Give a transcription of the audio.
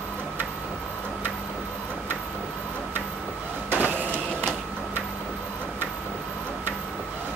(no speech)